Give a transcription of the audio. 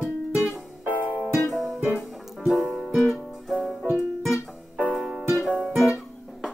(no speech)